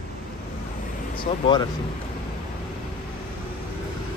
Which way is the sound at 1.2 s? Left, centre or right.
Centre.